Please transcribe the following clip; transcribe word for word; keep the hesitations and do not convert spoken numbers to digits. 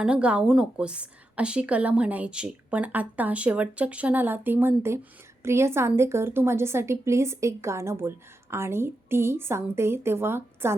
गाऊ नकोस अशी कला म्हणायची. पण आत्ता शेवटच्या क्षणाला ती म्हणते, प्रिया चांदेकर, तू माझ्यासाठी प्लीज एक गाणं बोल. आणि ती सांगते तेव्हा चांद.